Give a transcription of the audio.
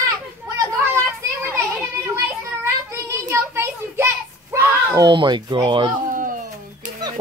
When a girl walks in with an itty bitty waist and a round thing in your face, you get sprung. Oh my god. Oh, good.